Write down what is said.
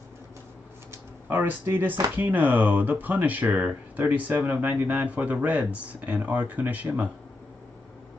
Aristides Aquino, the Punisher, 37 of 99 for the Reds, and R. Kunishima.